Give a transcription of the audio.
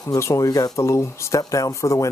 This one we've got the little step down for the window.